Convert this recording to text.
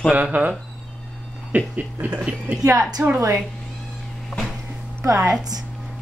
Uh-huh. Yeah, totally. But.